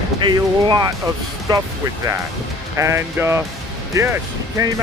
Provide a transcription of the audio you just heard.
A lot of stuff with that. And yeah, she came